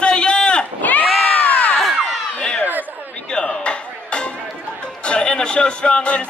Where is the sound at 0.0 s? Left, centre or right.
Left.